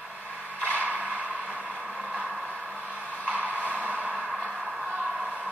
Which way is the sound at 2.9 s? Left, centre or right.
Right.